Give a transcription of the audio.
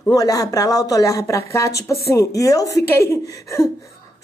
Um olhava pra lá, outro olhava pra cá, tipo assim. E eu fiquei.